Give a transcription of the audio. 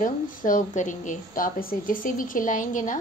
सर्व करेंगे। तो आप इसे जिसे भी खिलाएंगे ना।